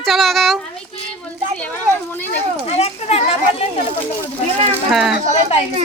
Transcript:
চলো আগাও। হ্যাঁ।